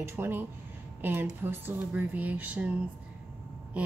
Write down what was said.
2020 and postal abbreviations.